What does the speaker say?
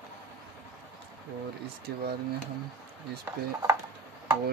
और इसके बाद में हम इस पे।